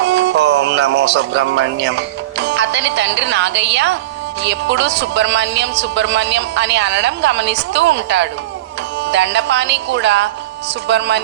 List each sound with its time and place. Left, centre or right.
0.0 s a woman's voice: right